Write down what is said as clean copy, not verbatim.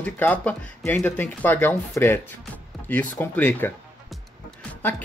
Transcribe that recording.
De capa e ainda tem que pagar um frete. Isso complica. Aqui.